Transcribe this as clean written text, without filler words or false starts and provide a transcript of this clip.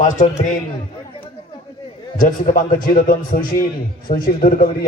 Master brain Jersey क्रमांक 02 सुशील, सुशील दुर्गवली.